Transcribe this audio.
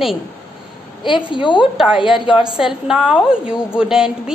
If you tire yourself now, you wouldn't be.